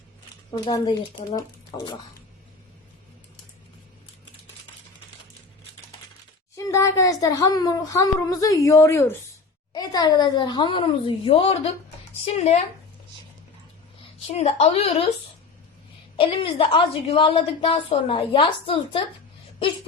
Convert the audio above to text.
Buradan da yırtalım. Allah. Şimdi arkadaşlar hamurumuzu yoğuruyoruz. Evet arkadaşlar, hamurumuzu yoğurduk. Şimdi alıyoruz. Elimizde azıcık yuvarladıktan sonra yastıltıp 3